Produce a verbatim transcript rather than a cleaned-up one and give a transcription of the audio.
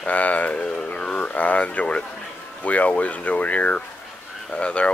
Uh, I enjoyed it. We always enjoy it here. Uh, they're